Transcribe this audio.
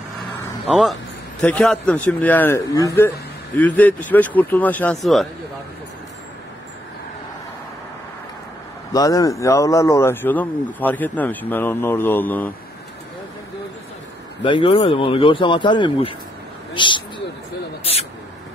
Ama teke attım şimdi yani %75 kurtulma şansı var. Daha demin yavrularla uğraşıyordum. Fark etmemişim ben onun orada olduğunu. Ben görmedim onu. Görsem atar mıyım kuş? Ben şimdi gördüm. Şöyle bakarsan.